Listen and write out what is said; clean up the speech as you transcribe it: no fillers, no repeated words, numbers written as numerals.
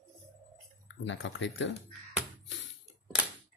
Guna kalkulator.